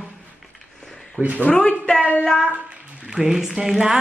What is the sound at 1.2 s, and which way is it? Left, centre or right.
Speech, right.